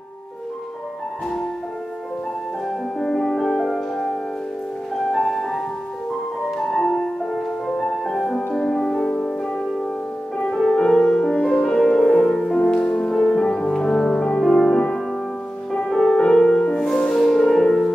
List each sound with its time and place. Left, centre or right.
3.0 s music: centre
6.7 s music: centre
10.7 s music: centre
12.6 s music: left; by 14.8 s centre
15.8 s music: centre